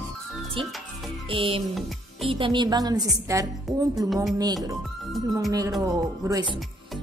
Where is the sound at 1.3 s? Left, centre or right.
Centre.